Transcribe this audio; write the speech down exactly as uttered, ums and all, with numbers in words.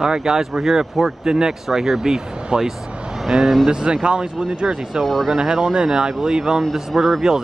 All right, guys, we're here at Pork the Next right here, beef place. And this is in Collingswood, New Jersey. So we're gonna head on in, and I believe um this is where the reveal is.